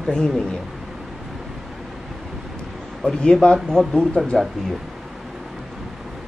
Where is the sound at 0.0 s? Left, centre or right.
Centre.